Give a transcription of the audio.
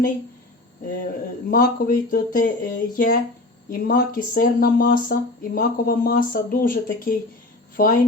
Маковий тут є, і мак, і сирна маса, і макова маса, дуже такий файний.